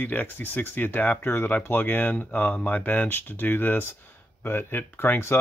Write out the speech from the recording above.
to XT60 adapter that I plug in on my bench to do this, but it cranks